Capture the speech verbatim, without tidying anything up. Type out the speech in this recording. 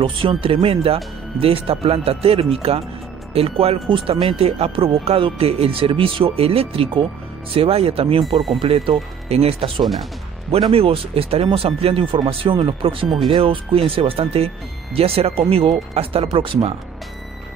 Explosión tremenda de esta planta térmica, el cual justamente ha provocado que el servicio eléctrico se vaya también por completo en esta zona. Bueno amigos, estaremos ampliando información en los próximos videos. Cuídense bastante, ya será conmigo, hasta la próxima.